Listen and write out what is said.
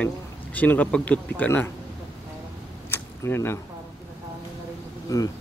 Kasi nakapag-toothpick ka na. Ayan na.